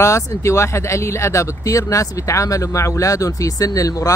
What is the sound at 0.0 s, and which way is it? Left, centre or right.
Speech, left.